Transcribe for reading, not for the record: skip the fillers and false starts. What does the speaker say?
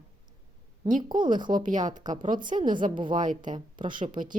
Ніколи, хлоп'ятка, про це не забувайте, прошепотів.